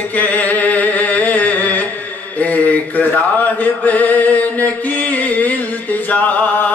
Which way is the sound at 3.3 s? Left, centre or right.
Left.